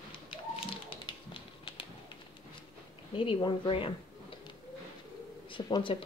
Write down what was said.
Maybe 1 gram. Except once I